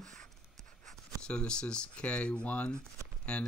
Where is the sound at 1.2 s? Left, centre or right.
Centre.